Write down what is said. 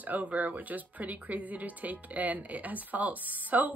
Over, which is pretty crazy to take in. It has felt so